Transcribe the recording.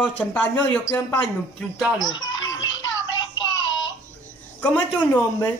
En español, yo quiero español, claro. ¿Cómo es tu nombre?